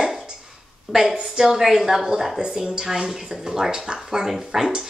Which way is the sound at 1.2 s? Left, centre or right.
Centre.